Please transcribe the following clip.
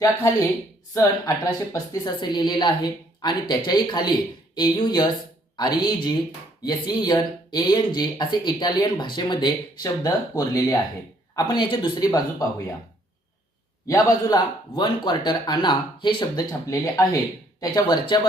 त्याखाली सन 1835 असे लिहिलेलं आहे आणि त्याच्याही खाली AUS REG SENANG असे इटालियन भाषेमध्ये शब्द कोरलेले आहेत. आपण याची दुसरी बाजू पाहूया. या बाजूला 1 क्वार्टर आणा हे शब्द छापलेले आहेत. त्याच्या वरच्या.